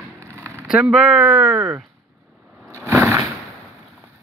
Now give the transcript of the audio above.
Timber!